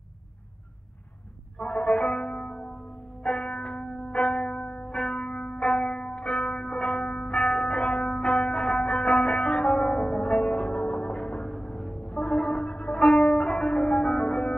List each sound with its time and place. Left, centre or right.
1.8 s music: centre
2.2 s music: left
2.5 s music: centre
3.3 s church bell: centre
4.7 s music: centre
5.6 s zither: centre
6.8 s church bell: centre
7.3 s music: centre